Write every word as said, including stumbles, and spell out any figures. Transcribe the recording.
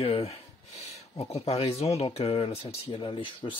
Euh, en comparaison, donc euh, celle-ci elle a les cheveux.